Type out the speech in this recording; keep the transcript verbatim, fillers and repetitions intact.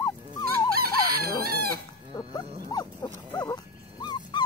(no speech)